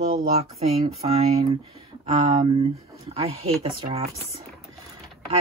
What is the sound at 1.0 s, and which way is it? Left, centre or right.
Speech, right.